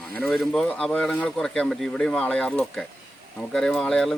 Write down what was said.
അങ്ങനെ വരുമ്പോൾ അപകടങ്ങൾ കുറയ്ക്കാൻ പറ്റും. ഇവിടെയും വാളയാറിലൊക്കെ നമുക്കറിയാം, വാളയാറിൽ